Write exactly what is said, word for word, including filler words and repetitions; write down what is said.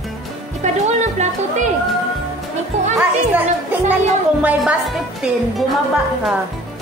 Ipaduol ng plato, te. Nikuan, te. Ah, isa, tingnan mo kung may bus fifteen, bumaba ka.